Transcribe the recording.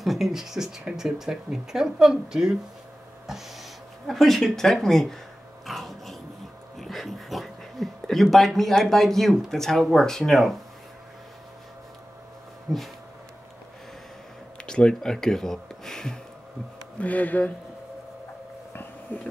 He's just trying to attack me. Come on, dude. Why would you attack me? You bite me, I bite you. That's how it works, you know. It's like, I give up. Never.